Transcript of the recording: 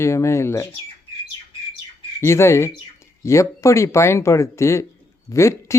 விஷயமே இல்லை. இதை எப்படி பயன்படுத்தி வெற்றி.